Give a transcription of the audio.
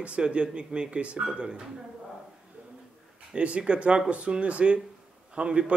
से आध्यात्मिक में कैसे बदलेंगे? ऐसी कथा को सुनने से हम।